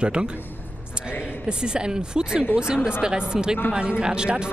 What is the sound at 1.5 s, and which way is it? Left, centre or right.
Speech, centre.